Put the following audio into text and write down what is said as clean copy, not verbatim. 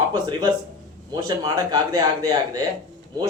ವಾಪಸ್ reverse motion ಮಾಡಕ್ ಆಗದೆ ಆಗದೆ ಆಗದೆ. ಮೋಷನ್.